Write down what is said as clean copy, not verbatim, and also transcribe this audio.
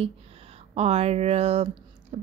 और।